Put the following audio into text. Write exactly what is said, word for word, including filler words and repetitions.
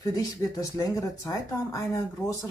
Für dich wird das längere Zeitraum eine große